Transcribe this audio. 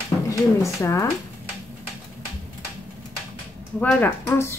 Je mets ça. Voilà, ensuite.